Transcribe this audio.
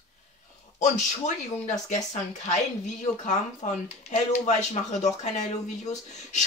Und Entschuldigung, dass gestern kein Video kam von Hello, weil ich mache doch keine Hello-Videos.